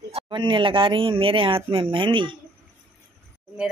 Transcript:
लावण्य लगा रही है मेरे हाथ में मेहंदी। मेरा।